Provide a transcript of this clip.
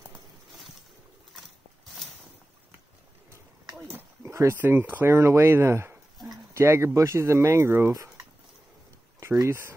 Kristen clearing away the jagger bushes and mangrove trees.